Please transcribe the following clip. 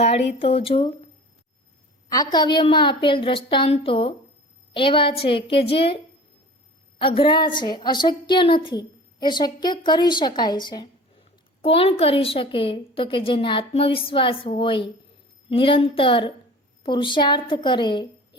ગાડી તો જો. આ કાવ્યમાં આપેલ દ્રષ્ટાંતો એવા છે કે જે અઘરા છે, અશક્ય નથી, એ શક્ય કરી શકાય છે. કોણ કરી શકે? તો કે જેને આત્મવિશ્વાસ હોય, નિરંતર પુરુષાર્થ કરે.